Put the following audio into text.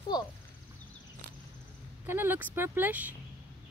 Whoa. Kind of looks purplish.